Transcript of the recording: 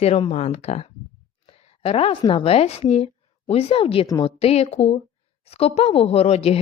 Сіроманка. Раз навесні узяв дід мотику, скопав у городі.